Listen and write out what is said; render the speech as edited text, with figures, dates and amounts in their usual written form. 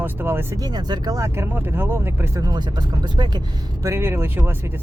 Налаштували сидіння, дзеркала, кермо, підголовник, пристегнулися паском безпеки, перевірили, чи у вас світиться.